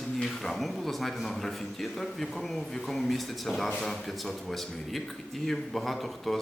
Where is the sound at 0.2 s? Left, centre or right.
Centre.